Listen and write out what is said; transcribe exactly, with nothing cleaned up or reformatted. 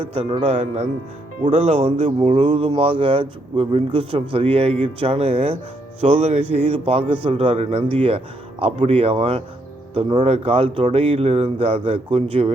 தன்னோட நந் உடலை வந்து முழுவதுமாக வெண்குஷ்டம் சரியாகிடுச்சான்னு சோதனை செய்து பார்க்க சொல்கிறாரு நந்தியை. அப்படி அவன் தன்னோட கால் தொடையிலிருந்து அதை கொஞ்சம்.